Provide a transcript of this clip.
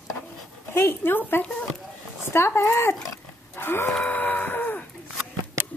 Hey, no, back up. Stop it!